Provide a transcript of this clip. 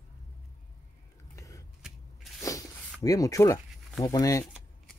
Bien, muy chula. Vamos a poner.